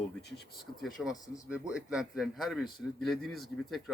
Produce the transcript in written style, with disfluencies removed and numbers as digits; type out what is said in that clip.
Olduğu için hiçbir sıkıntı yaşamazsınız ve bu eklentilerin her birisini dilediğiniz gibi tekrar